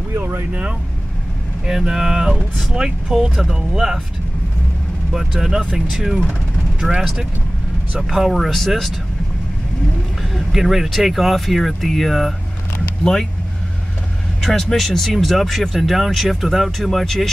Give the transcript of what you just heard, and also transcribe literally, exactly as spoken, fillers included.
Wheel right now, and a slight pull to the left, but uh, nothing too drastic. It's a power assist. I'm getting ready to take off here at the uh, light. Transmission seems to upshift and downshift without too much issue.